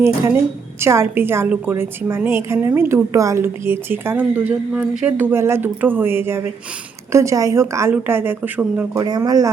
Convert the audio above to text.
এখানে 4 পিস আলু করেছি, মানে এখানে আমি দুটো আলু দিয়েছি, কারণ দুজন মানুষের দুবেলা দুটো হয়ে যাবে। তো যাই হোক, আলুটা দেখো সুন্দর করে আমার।